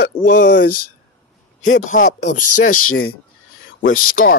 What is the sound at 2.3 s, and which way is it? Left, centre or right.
Speech, left.